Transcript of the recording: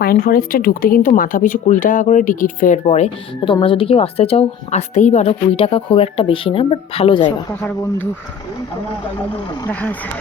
Pine ফরেস্টে ঢুকতে কিন্তু মাথা পিছু 20 টাকা করে টিকিট ফেয়ার পড়ে। তো তোমরা যদি কেউ আসতে চাও আসতেই পারো, 20 টাকা খুব একটা বেশি না, বাট ভালো জায়গা। কাকার বন্ধু দেখা যাচ্ছে।